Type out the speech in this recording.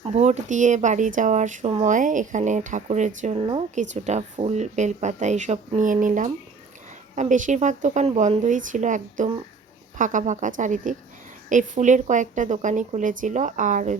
Vote দিয়ে বাড়ি যাওয়ার সময় এখানে ঠাকুরের জন্য কিছুটা ফুল, বেলপাতা এইসব নিয়ে নিলাম। বেশিরভাগ দোকান বন্ধই ছিল, একদম ফাঁকা ফাঁকা চারিদিক। এই ফুলের কয়েকটা দোকানই খুলেছিল আর।